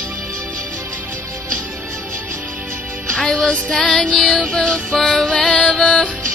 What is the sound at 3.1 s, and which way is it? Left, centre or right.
Music, left.